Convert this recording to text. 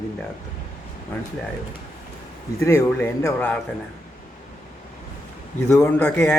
ഇതിന്റെ അകത്ത്. മനസ്സിലായോ? ഇത്രയേ ഉള്ളൂ എന്റെ പ്രാർത്ഥന. ഇതുകൊണ്ടൊക്കെ.